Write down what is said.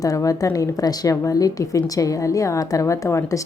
తర్వాత నేను ఫ్రెష్ అవ్వాలి, టిఫిన్ చేయాలి, ఆ తర్వాత వంట.